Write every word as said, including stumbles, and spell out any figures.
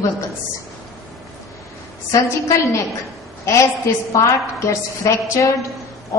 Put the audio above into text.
Tubercles. Surgical neck, as this part gets fractured.